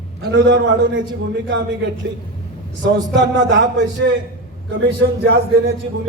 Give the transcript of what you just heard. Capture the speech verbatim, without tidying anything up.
अनुदान वाढवण्याची भूमिका आम्ही घेतली. संस्थांना दहा पैसे कमिशन जास्त देण्याची भूमिका.